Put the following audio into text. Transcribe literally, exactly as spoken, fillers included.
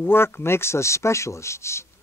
Work makes us specialists.